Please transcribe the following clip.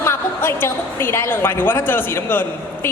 มาปุ๊บเอ้ยเจอปุ๊บตีได้เลย หมายถึงว่าถ้าเจอสีน้ำเงิน ตี